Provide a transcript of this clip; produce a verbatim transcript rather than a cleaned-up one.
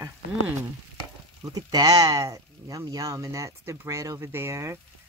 Mmm, look at that. Yum, yum. And that's the bread over there.